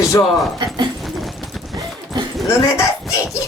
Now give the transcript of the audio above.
Що? Ну не настільки.